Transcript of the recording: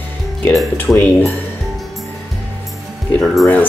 Get it between, get it around.